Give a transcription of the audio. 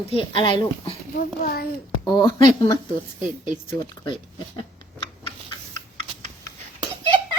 เทพอะไรลูก ฟุตบอล โอ้ย มาตดใส่ไอ้สวดข่อย